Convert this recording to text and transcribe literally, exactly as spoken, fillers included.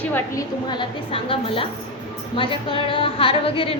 वाटली तुम्हाला ते सांगा मला. माझ्याकडं हार वगैरे.